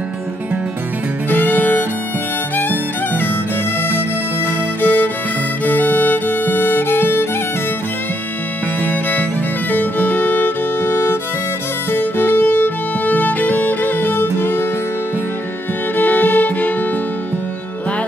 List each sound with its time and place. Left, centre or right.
1.3 s music: left
4.8 s music: left
9.7 s music: left
16.0 s music: left